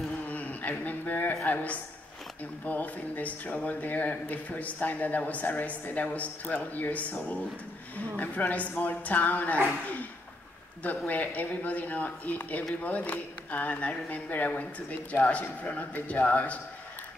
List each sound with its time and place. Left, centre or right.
0.3 s a sound: left
1.4 s a man's voice: left
10.8 s a man's voice: left